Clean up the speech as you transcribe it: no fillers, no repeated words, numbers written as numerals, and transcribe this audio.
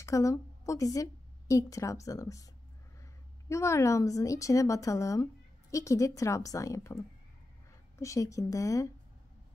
Çıkalım. Bu bizim ilk trabzanımız. Yuvarlağımızın içine batalım. İkili trabzan yapalım. Bu şekilde.